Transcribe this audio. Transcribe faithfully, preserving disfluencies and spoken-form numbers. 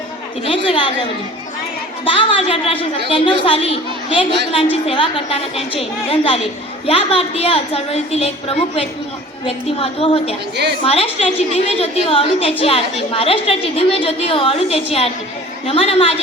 तिनेच गाजवली. दहा मार्च अठराशे सत्त्याण्णव साली लेक रुग्णांची सेवा करताना त्यांचे निधन झाले. या भारतीय चळवळीतील एक प्रमुख व्यक्ती व्यक्तिमत्व होत्या. महाराष्ट्राची दिव्य ज्योती ओवाळू त्याची आरती, महाराष्ट्राची दिव्य ज्योती ओवाळू त्याची आरती. नमन माझे.